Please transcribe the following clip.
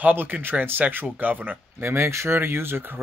Republican transsexual governor. They make sure to use a